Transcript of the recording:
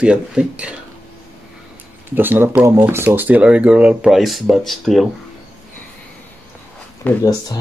I think. It was not a promo, so still a regular price, but still. We just